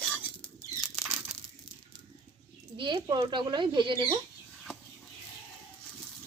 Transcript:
দিয়ে পরোটাগুলো আমি ভেজে নেব।